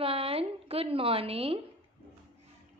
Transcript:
Everyone, good morning.